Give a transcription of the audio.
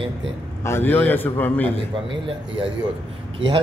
A Dios y a su familia. A mi familia y a Dios. Que es